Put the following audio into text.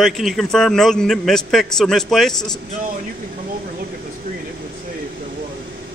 All right, can you confirm no mispicks or misplaces? No, and you can come over and look at the screen. It would say if there was.